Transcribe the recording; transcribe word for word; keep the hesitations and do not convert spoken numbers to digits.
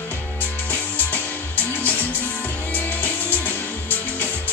I used to be